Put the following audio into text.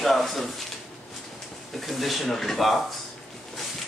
Shots of the condition of the box.